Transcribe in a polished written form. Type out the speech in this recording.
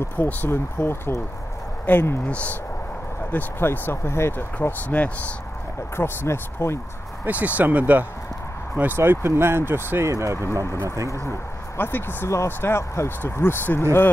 The porcelain portal ends at this place up ahead at Crossness Point. This is some of the most open land you'll see in urban London, I think, isn't it? I think it's the last outpost of Russin.